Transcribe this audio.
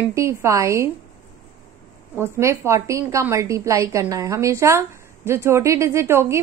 25 उसमें 14 का मल्टीप्लाई करना है। हमेशा जो छोटी डिजिट होगी।